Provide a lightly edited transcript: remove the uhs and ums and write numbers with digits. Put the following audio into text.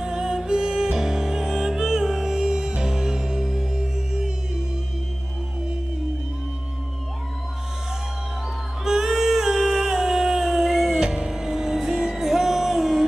Memory. My loving heart.